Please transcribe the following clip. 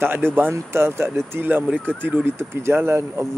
Tak ada bantal, tak ada tilam, mereka tidur di tepi jalan. Allah.